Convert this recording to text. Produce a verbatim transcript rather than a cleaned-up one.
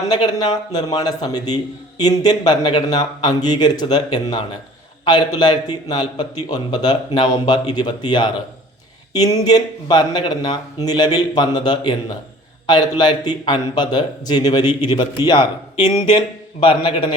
ഭരണഘടനാ നിർമ്മാണ സമിതി ഇന്ത്യൻ ഭരണഘടന അംഗീകരിച്ചത് എന്നാണ്? ആയിരത്തി തൊള്ളായിരത്തി നാൽപ്പത്തി ഒൻപത് നവംബർ ഇരുപത്തിയാറ്. ഇന്ത്യൻ ഭരണഘടന നിലവിൽ വന്നത് എന്ന്? ആയിരത്തി തൊള്ളായിരത്തി അൻപത് ജനുവരി ഇരുപത്തിയാറ്. ഇന്ത്യൻ ഭരണഘടന.